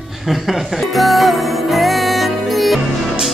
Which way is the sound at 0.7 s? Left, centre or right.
Centre.